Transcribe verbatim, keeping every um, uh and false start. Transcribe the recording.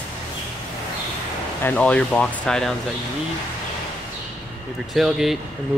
And all your box tie downs that you need. You have your tailgate,